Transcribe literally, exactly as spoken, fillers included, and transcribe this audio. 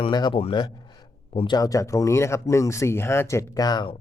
นะครับผมนะ ผมจะเอาจากตรงนี้นะครับ หนึ่ง สี่ ห้า เจ็ด เก้า